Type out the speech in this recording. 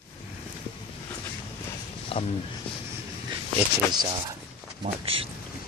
It is March.